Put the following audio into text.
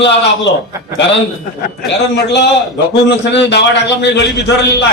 आता आपलं, कारण कारण म्हटलं ढकलून नक्षत्राचा दावा टाकला म्हणजे गळी बिथरलेला.